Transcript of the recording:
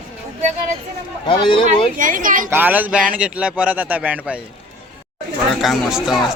काय पाहिजे रे बोल? कालच बँड घेतलाय, परत आता बँड पाहिजे. बघा काय मस्त मस्त.